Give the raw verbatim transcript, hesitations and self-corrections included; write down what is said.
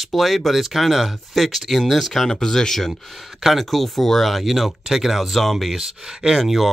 Blade, but it's kind of fixed in this kind of position. Kind of cool for, uh, you know, taking out zombies. And you